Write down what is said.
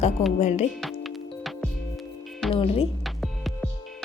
ಹೋಗ್ಬೇಡ್ರಿ. ನೋಡಿರಿ.